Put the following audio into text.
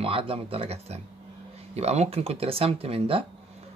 معادلة من الدرجة الثانية. يبقى ممكن كنت رسمت من ده.